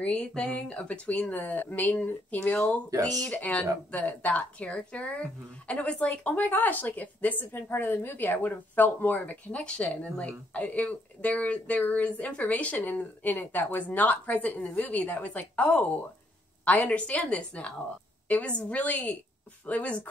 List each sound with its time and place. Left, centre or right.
0.0 s a woman's voice: centre